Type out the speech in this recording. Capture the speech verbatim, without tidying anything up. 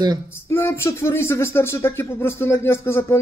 Na przetwornicy wystarczy takie po prostu na gniazdko zapalnicze.